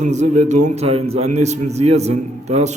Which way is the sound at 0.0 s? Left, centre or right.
Right.